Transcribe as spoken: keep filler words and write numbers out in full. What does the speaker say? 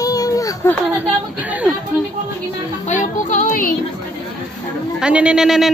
Ayaw po ka, oy. Ano, ne, ne, ne, ne.